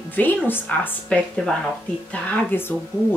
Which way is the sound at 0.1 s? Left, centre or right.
Left.